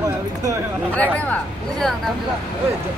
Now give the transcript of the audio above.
Rek ma.